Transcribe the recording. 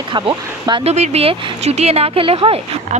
খাবো। বান্ধবীর বিয়ে চুটিয়ে না খেলে হয়।